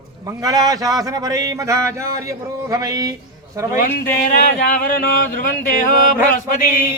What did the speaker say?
మంగళాశాసనపరై మధాచార్య పురోగమై ధ్రువంతే రాజావరుణో ధ్రువం దేహో బృహస్పతి.